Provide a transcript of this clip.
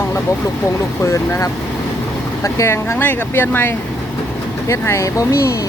ระบบลูกโป่งลูกปืนนะครับ ตะแกรงข้างในก็เปลี่ยนใหม่ เฮ็ดให้บ่มี